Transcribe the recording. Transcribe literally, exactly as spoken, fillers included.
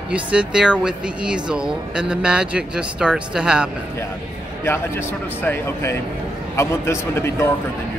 You sit there with the easel and the magic just starts to happen. Yeah. Yeah, I just sort of say, okay, I want this one to be darker than